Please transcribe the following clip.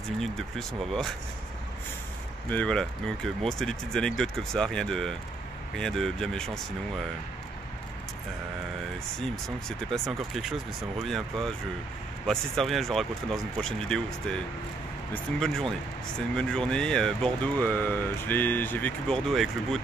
10 minutes de plus, on va voir. Mais voilà, donc bon, c'était des petites anecdotes comme ça, rien de bien méchant sinon. Si, il me semble qu'il s'était passé encore quelque chose, mais ça me revient pas. Bah, si ça revient, je le raconterai dans une prochaine vidéo. Mais c'était une bonne journée. C'était une bonne journée. Bordeaux, j'ai vécu Bordeaux avec le beau